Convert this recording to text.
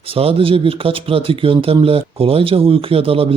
Sadece birkaç pratik yöntemle kolayca uykuya dalabilirsiniz.